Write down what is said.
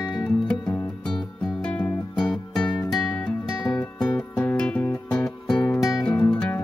(no speech)